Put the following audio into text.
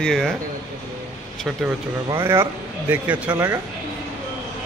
ये है छोटे बच्चों का। वाह यार, देख के अच्छा लगा।